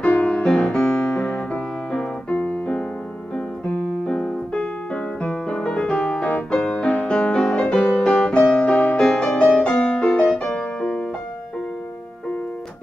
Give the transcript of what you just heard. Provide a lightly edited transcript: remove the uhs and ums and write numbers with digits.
(no speech)